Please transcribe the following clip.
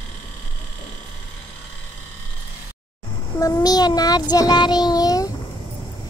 Mummy अनार जला रही हैं।